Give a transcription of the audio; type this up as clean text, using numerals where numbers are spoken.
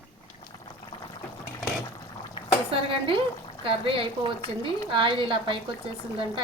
చూసారు కండి, curry అయిపోవచ్చింది. Oil ఇలా పైకి వచ్చేసిందంటే.